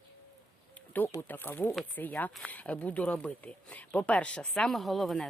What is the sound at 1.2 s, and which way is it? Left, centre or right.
Speech, left.